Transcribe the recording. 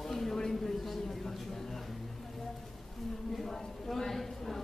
Y luego, por ejemplo, Italia.